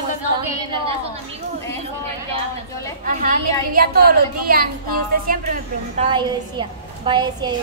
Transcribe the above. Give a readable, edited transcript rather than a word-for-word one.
No, que de verdad son amigos. Yo le Ajá, me escribía todos los días y usted siempre me preguntaba y yo decía, vaya, decía yo.